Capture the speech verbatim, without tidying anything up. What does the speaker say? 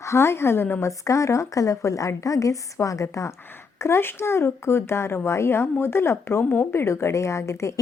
Hi, hello, ನಮಸ್ಕಾರ. Colourful ಅಡ್ಡಾಗೆ ಸ್ವಾಗತ. ಕೃಷ್ಣ ರುಕ್ಕು ಧಾರಾವಾಹಿಯ ಮೊದಲ ಪ್ರೋಮೋ ಬಿಡುಗಡೆಯಾಗಿದೆ.